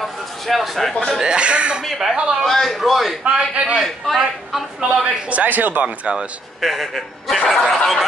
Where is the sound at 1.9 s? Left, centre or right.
Centre.